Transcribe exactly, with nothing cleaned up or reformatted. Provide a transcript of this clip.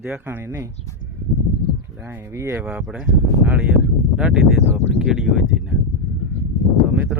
દેખાણી નહીં, એટલે અહીં વી આવ્યા આપણે, નાળિયેર દાટી દીધું આપણે કીડી હોય ને. તો મિત્રો.